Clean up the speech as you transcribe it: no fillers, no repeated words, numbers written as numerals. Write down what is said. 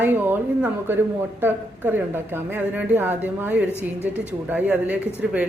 Hi all, ഇന്ന് നമുക്കൊരു മുട്ടക്കറി ഉണ്ടാക്കാമേ. അതിനുവേണ്ടി ആദ്യമായി ഒരു ചീഞ്ചട്ടി ചൂടായി അതിലേക്ക് ഇച്ചിരി